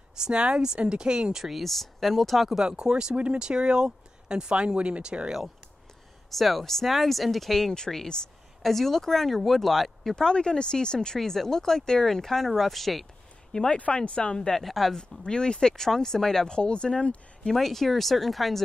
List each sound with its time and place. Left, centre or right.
0.2 s speech: right
1.4 s speech: centre
2.7 s speech: right
6.3 s speech: centre
10.1 s speech: centre
13.5 s speech: centre
14.6 s speech: centre
15.0 s speech: centre
17.5 s speech: centre